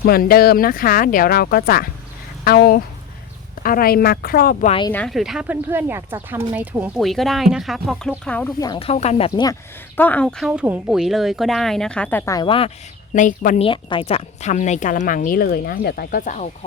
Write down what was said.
เหมือนเดิมนะคะ เดี๋ยวเราก็จะ เอา อะไรมาครอบไว้นะ หรือถ้าเพื่อนๆอยากจะทำในถุงปุ๋ยก็ได้นะคะ พอคลุกเคล้าทุกอย่างเข้ากันแบบเนี้ยก็เอาเข้าถุงปุ๋ยเลยก็ได้นะคะ แต่ต่ายว่าในวันนี้ต่ายจะทำในกะละมังนี้เลยนะ เดี๋ยวต่ายก็จะเอา